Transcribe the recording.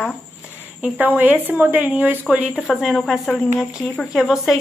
Então, esse modelinho eu escolhi tá fazendo com essa linha aqui, porque vocês